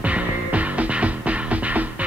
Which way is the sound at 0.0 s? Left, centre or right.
Right.